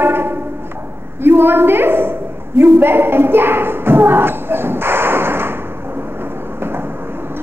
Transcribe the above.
You want this? You bet and catch.